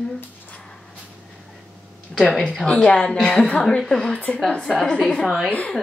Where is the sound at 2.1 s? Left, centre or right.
Centre.